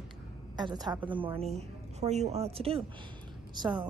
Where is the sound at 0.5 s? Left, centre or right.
Centre.